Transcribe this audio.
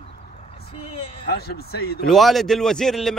هاشم السيد. الوالد الوزير اللي.